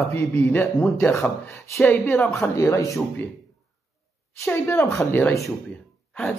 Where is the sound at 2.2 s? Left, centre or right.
Left.